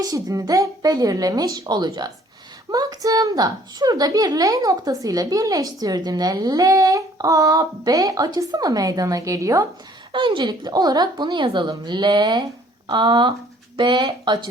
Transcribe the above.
Çeşidini de belirlemiş olacağız. Baktığımda şurada bir L noktasıyla birleştirdiğimde L, A, B açısı mı meydana geliyor? Öncelikli olarak bunu yazalım. L, A, B açısı.